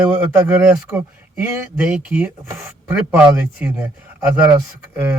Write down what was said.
Так резко, і деякі припали ціни. А зараз.